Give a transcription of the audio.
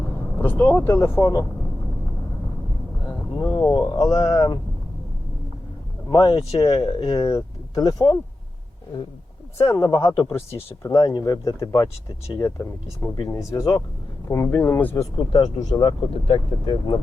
простого телефону. Ну, але маючи телефон, це набагато простіше. Принаймні ви будете бачити, чи є там якийсь мобільний зв'язок. По мобільному зв'язку теж дуже легко детектити.